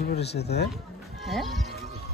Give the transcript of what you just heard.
रहेछ त है।